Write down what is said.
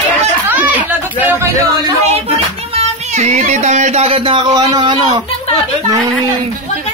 Lagot kayo kay Lola. Favorite ni Mami. Si Tita Melda agad nakakuha ng ano. Nung.